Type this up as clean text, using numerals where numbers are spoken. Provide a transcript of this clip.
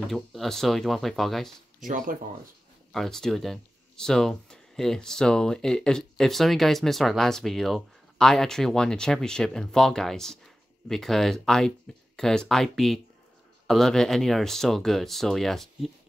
So you want to play Fall Guys? Sure, I'll play Fall Guys. Alright, let's do it then. So if some of you guys missed our last video, I actually won the championship in Fall Guys because I beat 11 and are so good. So yes.